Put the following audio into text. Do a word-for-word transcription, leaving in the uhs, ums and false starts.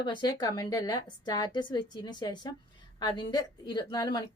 പക്ഷേ കമന്റ് അല്ല, സ്റ്റാറ്റസ് വെച്ചതിന് ശേഷം അതിന്റെ ഇരുപത്തിനാല് മണിക്കൂർ.